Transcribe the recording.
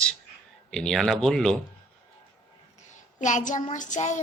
এনিয়ানা বলল, রাজামশাই।